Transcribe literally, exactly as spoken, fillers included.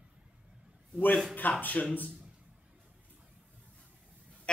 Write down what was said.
With captions.